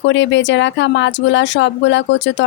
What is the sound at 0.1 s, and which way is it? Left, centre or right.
A woman's voice, left.